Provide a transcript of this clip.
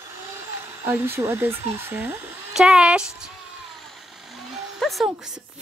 Olisiu, odezwij się. Cześć! To są